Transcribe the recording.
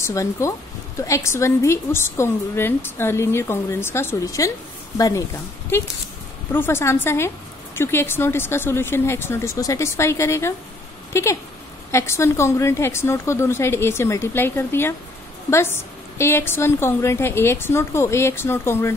X1 को, तो x1 भी उस congruence linear congruence का सॉल्यूशन बनेगा। ठीक, प्रूफ आसान सा है, क्योंकि x not इसका सॉल्यूशन है, x not इसको सेटिस्फाई करेगा। ठीक है, x1 congruent है x not को, दोनों साइड a से मल्टीप्लाई कर दिया, बस ax1 congruent है ax not को, ax not congruent।